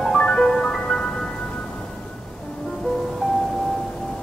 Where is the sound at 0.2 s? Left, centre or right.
Centre.